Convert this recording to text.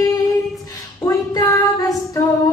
Uită.